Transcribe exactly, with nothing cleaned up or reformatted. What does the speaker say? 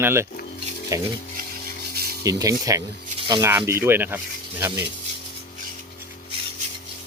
นั้นเลย แข็ง หินแข็งแข็งก็งามดีด้วยนะครับนะครับนี่